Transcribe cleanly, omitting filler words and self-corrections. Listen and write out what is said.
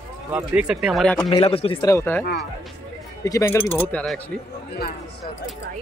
तो आप देख सकते हैं हमारे यहाँ का मेला कुछ कुछ इस तरह होता है। देखिए बैंगल भी बहुत प्यारा है एक्चुअली।